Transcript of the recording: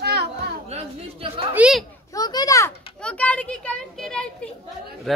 ای ٹھوکو دا، ٹھوکا کی کمنٹ کے رہتی۔